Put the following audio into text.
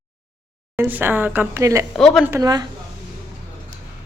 Friends, கம்பெனியில் open பண்ணுவா.